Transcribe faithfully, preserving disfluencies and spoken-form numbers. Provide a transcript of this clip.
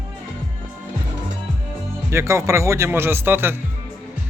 Яка в пригоді може стати.